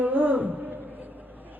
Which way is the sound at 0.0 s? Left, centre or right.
Right.